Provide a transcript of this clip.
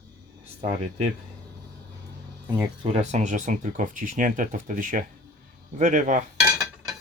Stary typ. Niektóre są, że są tylko wciśnięte, to wtedy się wyrywa.